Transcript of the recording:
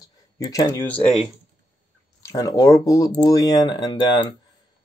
You can use an OR boolean and then